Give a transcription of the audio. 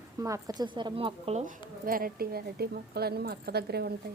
మా అక్క చూసారా మొక్కలు, వెరైటీ వెరైటీ మొక్కలన్నీ మా అక్క దగ్గరే ఉంటాయి.